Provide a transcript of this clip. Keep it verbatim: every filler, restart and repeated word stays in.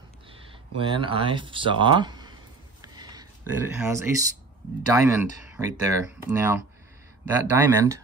When I saw that it has a diamond right there. Now, that diamond